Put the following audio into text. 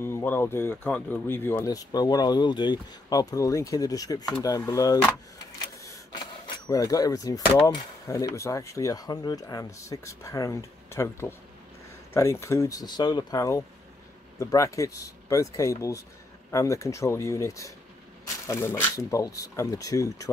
What I'll do, I can't do a review on this, but what I will do, I'll put a link in the description down below where I got everything from, and it was actually £106 total. That includes the solar panel, the brackets, both cables, and the control unit, and the nuts and bolts, and the two